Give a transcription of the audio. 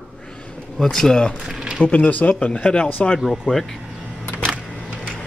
Let's open this up and head outside real quick.